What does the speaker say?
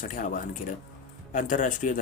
आवाहन केलं. आंतरराष्ट्रीय.